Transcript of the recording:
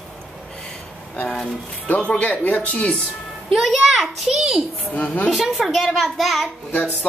And don't forget, we have cheese. Oh yeah, cheese! You shouldn't forget about that. We got